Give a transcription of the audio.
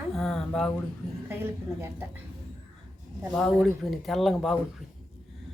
బాగా ఉడికిపోయింది. పగిలిపోయింది గడ్డ. బాగా ఉడికిపోయింది, తెల్లంగా బాగా ఉడికిపోయింది.